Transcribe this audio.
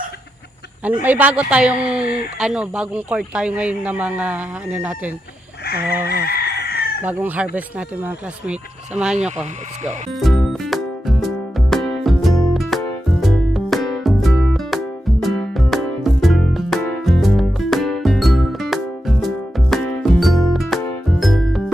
May bago tayong, bagong cord tayo ngayon na mga, ano natin, bagong harvest natin mga classmates. Samahan niyo ko. Let's go.